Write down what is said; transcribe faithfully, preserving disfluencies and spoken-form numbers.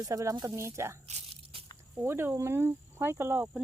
สาวลำกับมีจ้ะ โอ้ดูมันห้อยกระรอกเพิ่น.